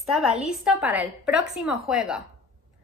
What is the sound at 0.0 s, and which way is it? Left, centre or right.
A woman's voice, centre.